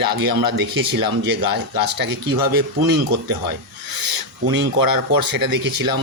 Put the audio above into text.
আগে আমরা দেখিয়েছিলাম যে গাছটাকে কিভাবে প্রুনিং করতে হয়। প্রুনিং করার পর সেটা দেখেছিলাম।